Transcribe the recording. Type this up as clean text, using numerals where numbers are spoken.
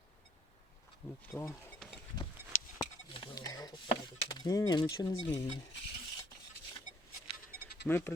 Не то. Ні, нічого не змінює. Ми